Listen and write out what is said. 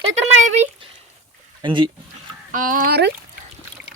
എത്ര? 5. 6.